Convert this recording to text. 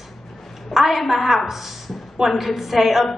I am a house, one could say, a